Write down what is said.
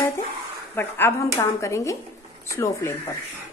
रहे थे, बट अब हम काम करेंगे स्लो फ्लेम पर।